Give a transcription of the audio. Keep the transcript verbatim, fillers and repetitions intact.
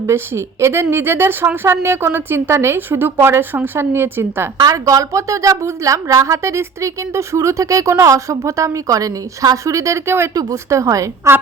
বেশি। এদের নিজেদের সংসার নিয়ে কোনো চিন্তা নেই, শুধু পরের সংসার নিয়ে চিন্তা। আর গল্পতেও যা বুঝলাম, রাহাতের স্ত্রী কিন্তু শুরু থেকেই কোনো অসভ্যতামি করেনি। শাশুড়িদেরকেও একটু বুঝতে হয়।